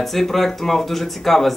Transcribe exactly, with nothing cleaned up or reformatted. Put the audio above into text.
Цей проект мав дуже цікаве.